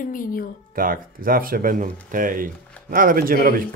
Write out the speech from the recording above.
Minio. Tak, zawsze będą te i... No ale będziemy robić.